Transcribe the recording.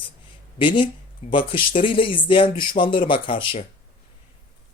Beni bakışlarıyla izleyen düşmanlarıma karşı.